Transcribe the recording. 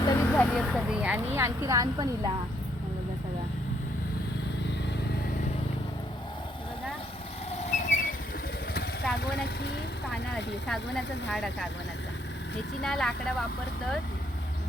टवटवीत झाली आहेत सगळी आणि आणखी रान पण इला. हे बघा सगळा. हे बघा, सागवनाची पानं आधी, सागवनाचं झाड आहे सागवनाचा. ह्याची ना लाकडं वापरतात.